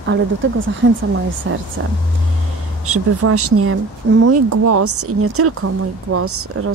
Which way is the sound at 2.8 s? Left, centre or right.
Right.